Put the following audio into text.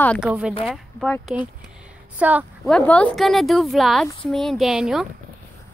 Dog over there barking. So we're both gonna do vlogs, me and Daniel.